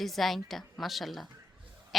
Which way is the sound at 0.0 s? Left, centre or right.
Centre.